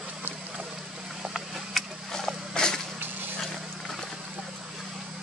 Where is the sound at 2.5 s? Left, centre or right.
Centre.